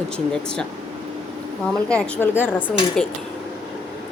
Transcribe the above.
వచ్చింది ఎక్స్ట్రా. మామూలుగా యాక్చువల్గా రసం ఇంతే.